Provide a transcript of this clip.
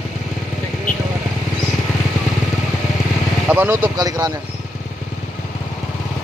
Apa nutup kali kerannya?